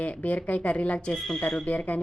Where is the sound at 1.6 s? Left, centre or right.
Left.